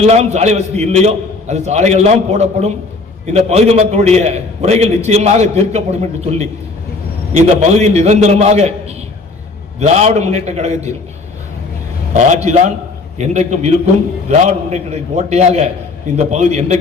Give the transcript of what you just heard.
எல்லாம் சாலை வசதி இல்லையோ அந்த சாலைகள்லாம் போடப்படும். இந்த பகுதி மக்களுடைய குறைகள் நிச்சயமாக தீர்க்கப்படும் என்று சொல்லி இந்த பகுதியில் நிரந்தரமாக திராவிட முன்னேற்ற கழகத்தின் ஆட்சிதான் என்றைக்கும் இருக்கும். திராவிட முன்னேற்ற கழக கோட்டையாக இந்த பகுதி என்றைக்கும்.